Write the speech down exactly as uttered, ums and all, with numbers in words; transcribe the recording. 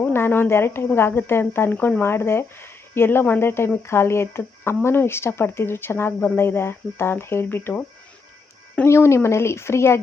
ನಾನು ಒಂದು ಎರಡು ಟೈಮ್ಗೆ ಆಗುತ್ತೆ ಅಂತ ಅಂದ್ಕೊಂಡು ಮಾಡಿದೆ, ಎಲ್ಲ ಒಂದೇ ಟೈಮಿಗೆ ಖಾಲಿ ಆಯಿತು. ಅಮ್ಮನೂ ಇಷ್ಟಪಡ್ತಿದ್ರು, ಚೆನ್ನಾಗಿ ಬಂದಿದೆ ಅಂತ ಅಂತ ಹೇಳಿಬಿಟ್ಟು. ನೀವು ನಿಮ್ಮ ಮನೇಲಿ ಫ್ರೀಯಾಗಿ.